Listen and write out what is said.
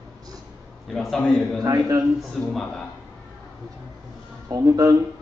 有没有？上面有一个开灯，伺服马达，红灯。